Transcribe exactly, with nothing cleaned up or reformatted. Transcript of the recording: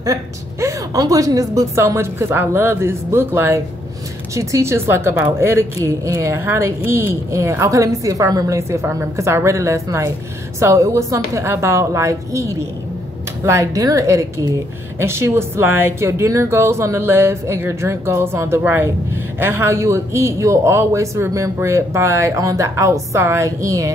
I'm pushing this book so much because I love this book. Like, she teaches like about etiquette and how to eat. And okay, let me see if I remember. Let me see if I remember, because I read it last night. So it was something about like eating, like dinner etiquette. And she was like, your dinner goes on the left and your drink goes on the right. And how you will eat, you'll always remember it by on the outside in.